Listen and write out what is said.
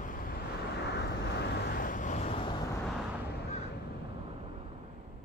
(no speech)